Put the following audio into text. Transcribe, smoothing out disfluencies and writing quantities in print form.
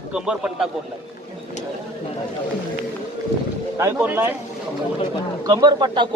कंबरपट्टा कोरलाय. काय कोरलाय? कंबरपट्टा.